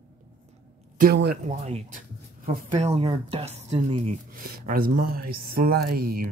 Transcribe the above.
Do it, Light. Fulfill your destiny as my slave.